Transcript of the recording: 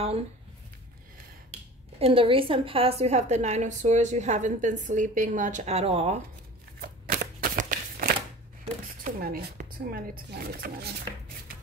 In the recent past, you have the Nine of Swords. You haven't been sleeping much at all. Oops, too many, too many, too many, too many.